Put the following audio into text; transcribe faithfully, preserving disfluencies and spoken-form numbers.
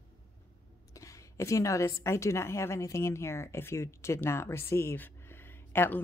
If you notice, I do not have anything in here if you did not receive at